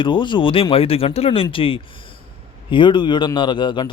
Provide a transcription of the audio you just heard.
రోజు ఉదయం 5 గంటల నుంచి 7, 7:30 గంటల.